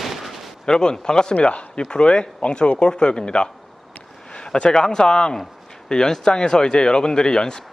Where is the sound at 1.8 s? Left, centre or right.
Left.